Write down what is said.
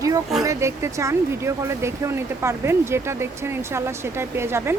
Video কলে দেখতে চান, ভিডিও কলে দেখেও নিতে পারবেন। যেটা দেখছেন ইনশাল্লাহ সেটাই পেয়ে যাবেন।